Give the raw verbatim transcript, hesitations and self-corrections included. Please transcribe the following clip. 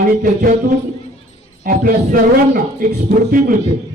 आणि त्याच्यातून आपल्या सर्वांना एक स्फूर्ती मिळते.